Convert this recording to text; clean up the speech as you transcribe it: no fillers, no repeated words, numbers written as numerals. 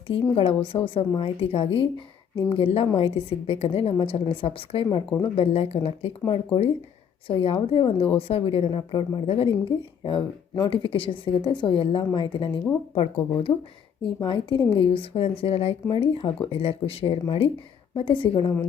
ಸ್ಕೀಮ್ಗಳ ಹೊಸ ಹೊಸ ಮಾಹಿತಿಗಾಗಿ ನಿಮಗೆಲ್ಲ ಮಾಹಿತಿ ಸಿಗಬೇಕಂದ್ರೆ ನಮ್ಮ ಚಾನಲ್ ಸಬ್ಸ್ಕ್ರೈಬ್ ಮಾಡಿಕೊಂಡು ಬೆಲ್ಲೈಕನ್ನ ಕ್ಲಿಕ್ ಮಾಡ್ಕೊಳ್ಳಿ. ಸೊ ಯಾವುದೇ ಒಂದು ಹೊಸ ವೀಡಿಯೋನ ಅಪ್ಲೋಡ್ ಮಾಡಿದಾಗ ನಿಮಗೆ ನೋಟಿಫಿಕೇಷನ್ ಸಿಗುತ್ತೆ. ಸೊ ಎಲ್ಲ ಮಾಹಿತಿನ ನೀವು ಪಡ್ಕೋಬೋದು. ಈ ಮಾಹಿತಿ ನಿಮಗೆ ಯೂಸ್ಫುಲ್ ಅನಿಸಿದ್ರೆ ಲೈಕ್ ಮಾಡಿ ಹಾಗೂ ಎಲ್ಲರಿಗೂ ಶೇರ್ ಮಾಡಿ. ಮತ್ತೆ ಸಿಗೋಣ.